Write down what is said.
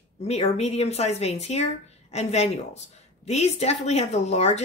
or medium-sized veins here, and venules. These definitely have the largest.